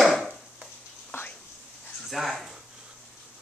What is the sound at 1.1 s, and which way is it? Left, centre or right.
Whispering, left.